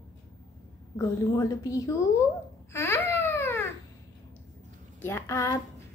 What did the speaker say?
गोलू मोलू पीहू, हाँ। क्या आप